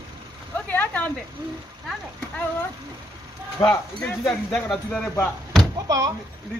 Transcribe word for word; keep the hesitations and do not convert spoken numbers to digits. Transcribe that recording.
Ok, a k'an bɛn. K'an bɛn. Awɔ. Ba, i ka jija nin da kana tunu dɛ ba. Ko ba wa? Ni.